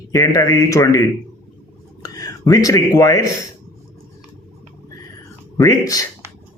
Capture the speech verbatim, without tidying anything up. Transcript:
ఏంటది చూడండి, which requires which.